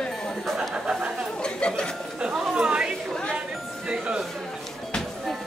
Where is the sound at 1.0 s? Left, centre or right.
Centre.